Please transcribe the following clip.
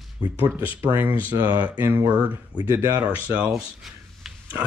We put the springs inward. We did that ourselves.